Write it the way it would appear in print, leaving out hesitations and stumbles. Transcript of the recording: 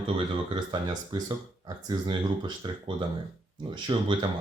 Готовий до використання список акцизної групи з штрих-кодами. Ну, що ви будете мати?